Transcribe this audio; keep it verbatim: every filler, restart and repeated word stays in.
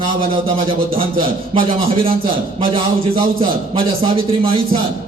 नाव आलं होतं माझ्या बुद्धांचं, माझ्या महावीरांचं, माझ्या आऊ जिजाऊचं, माझ्या सावित्री माईचं.